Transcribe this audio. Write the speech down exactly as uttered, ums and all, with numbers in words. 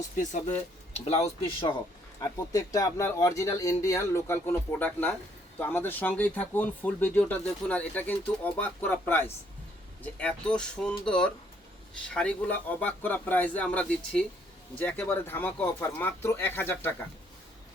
Piece হবে, blouse piece সহ। আর প্রত্যেকটা আপনার original Indian, local কোনো প্রোডাক্ট না। তো আমাদের সঙ্গেই থাকুন, ফুল ভিডিওটা দেখুন। আর এটা কিন্তু অবাক করা প্রাইস, যে এত সুন্দর শাড়িগুলো অবাক করা প্রাইসে আমরা দিচ্ছি, যে একেবারে ধামাকা অফার, মাত্র এক হাজার টাকা।